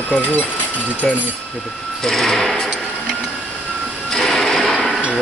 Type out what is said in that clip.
Покажу детальнее это приспособление.